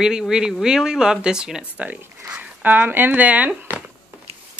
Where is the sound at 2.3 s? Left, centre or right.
Right.